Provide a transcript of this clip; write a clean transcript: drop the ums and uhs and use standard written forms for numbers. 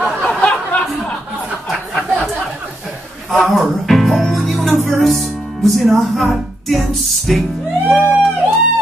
Our whole universe was in a hot, dense state.